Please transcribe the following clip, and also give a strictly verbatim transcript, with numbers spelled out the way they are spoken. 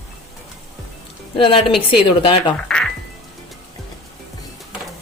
ഇത് നന്നായിട്ട് മിക്സ് ചെയ്ത് കൊടുക്കാം കേട്ടോ.